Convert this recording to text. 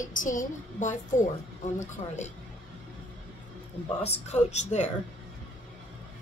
18 by 4 on the Carly. Embossed Coach there.